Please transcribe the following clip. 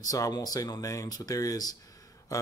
So I won't say no names, but there is.